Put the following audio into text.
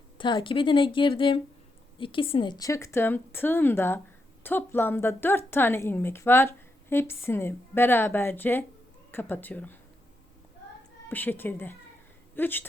Takip edene girdim. İkisini çıktım. Tığımda toplamda 4 tane ilmek var. Hepsini beraberce kapatıyorum. Bu şekilde. 3.